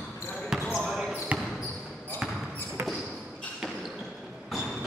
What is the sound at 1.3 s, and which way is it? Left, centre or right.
Basketball bounce, centre.